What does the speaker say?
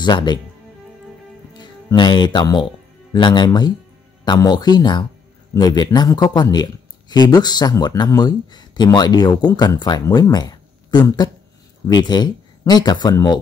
Gia đình. Ngày tảo mộ là ngày mấy? Tảo mộ khi nào? Người Việt Nam có quan niệm khi bước sang một năm mới thì mọi điều cũng cần phải mới mẻ, tươm tất. Vì thế, ngay cả phần mộ.